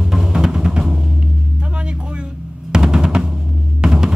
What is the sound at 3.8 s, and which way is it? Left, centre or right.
Music, centre.